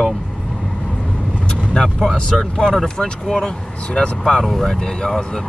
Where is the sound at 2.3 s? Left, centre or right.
Centre.